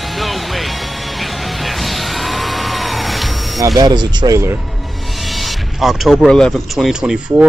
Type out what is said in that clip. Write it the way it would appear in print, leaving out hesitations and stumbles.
No way. Now that is a trailer. October 11th, 2024.